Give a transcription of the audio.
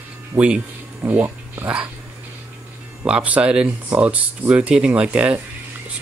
Way lopsided while it's rotating like that.